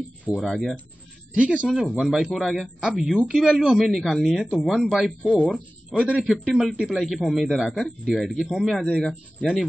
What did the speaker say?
4 आ गया। ठीक है, समझो 1/4 आ गया। अब u की वैल्यू हमें निकालनी है तो 1/4 और इधर 50 मल्टीप्लाई की फॉर्म में इधर आकर डिवाइड की फॉर्म में आ जाएगा, यानी।